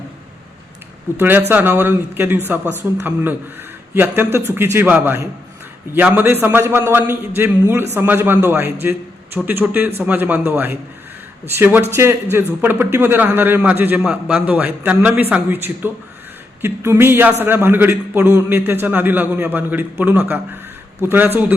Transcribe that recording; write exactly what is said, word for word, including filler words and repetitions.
पुतळ्याचं अनावरण इतक्या दिवसापासून थांबणं ही अत्यंत चुकीची बाब आहे. यामध्ये समाजबांधवांनी, जे मूळ समाजबांधव आहेत, जे छोटे छोटे समाजबांधव आहेत, शेवटचे जे झोपडपट्टीमध्ये राहणारे माझे जे मा बांधव आहेत, त्यांना मी सांगू इच्छितो की तुम्ही या सगळ्या भानगडीत पडू, नेत्याच्या नादी लागून या भानगडीत पडू नका. पुतळ्याचं उद्घाटन.